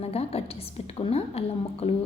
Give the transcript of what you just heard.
Cut చేసి పెట్టుకున్న అల్లం ముక్కలు.